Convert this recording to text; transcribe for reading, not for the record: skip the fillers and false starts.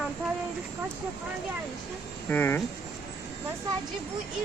Antalya'ya biz kaç defa gelmişiz. Hı. Ben sadece bu.